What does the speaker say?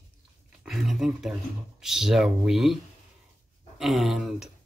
I think they're Zoe and